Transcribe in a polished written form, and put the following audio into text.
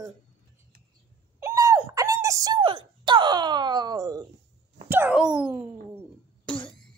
No, I'm in the sewer. Oh. Oh.